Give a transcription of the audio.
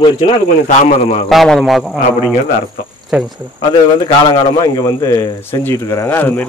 போயிடுச்சுன்னா அது கொஞ்சம் தாமதமாகும் அப்படிங்கிறது அர்த்தம். சரிங்க சார். அது வந்து காலங்காலமாக இங்கே வந்து செஞ்சுட்டு இருக்கிறாங்க. அது மாதிரி.